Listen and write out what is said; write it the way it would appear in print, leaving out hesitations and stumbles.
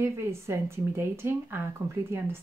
It's intimidating, I completely understand.